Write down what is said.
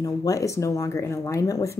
What is no longer in alignment with